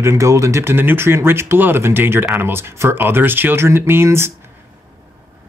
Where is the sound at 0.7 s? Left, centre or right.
Right.